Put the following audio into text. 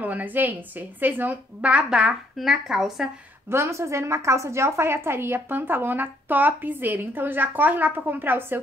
Gente, vocês vão babar na calça. Vamos fazer uma calça de alfaiataria pantalona topzera. Então, já corre lá pra comprar o seu.